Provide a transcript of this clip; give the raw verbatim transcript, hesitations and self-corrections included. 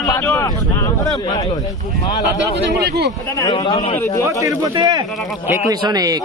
એકવીસો ને એક.